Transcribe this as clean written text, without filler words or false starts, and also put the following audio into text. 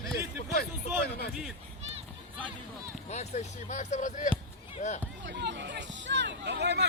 Давид, ты бросил зону, Давид. Сзади игрок. Макса ищи, Макса в разрез. Да. Давай, Макс.